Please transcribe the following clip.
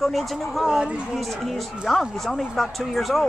Needs a new home. He's young. He's only about 2 years old.